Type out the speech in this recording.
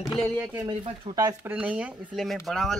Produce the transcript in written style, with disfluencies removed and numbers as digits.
ले लिया कि मेरे पास छोटा स्प्रे नहीं है, इसलिए मैं बड़ा वाला।